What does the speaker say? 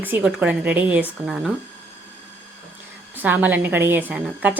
Mixie కొట్టుకోవడానికి ready చేసుకున్నాను. సామాన్లన్నీ కడిగేసాను.